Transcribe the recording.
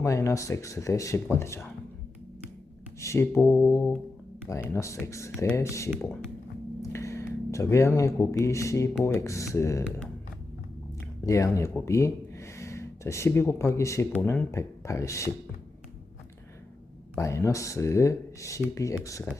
마이너스 x 대 15가 되죠. 15 마이너스 x 대 15. 자, 외항의 곱이 15x, 내항의 곱이, 자, 12 곱하기 15는 180 마이너스 12x가.